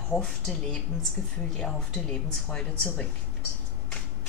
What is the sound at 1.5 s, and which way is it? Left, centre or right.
A woman's voice, centre.